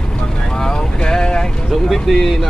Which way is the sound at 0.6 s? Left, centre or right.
Centre.